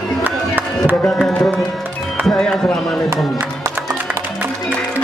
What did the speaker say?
Semoga Gandrung jaya selamanya.